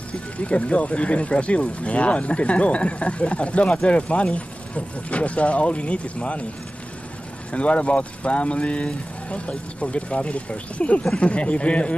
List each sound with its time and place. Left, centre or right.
0.4 s speech: left
7.5 s speech: left
9.3 s speech: centre
9.8 s speech: left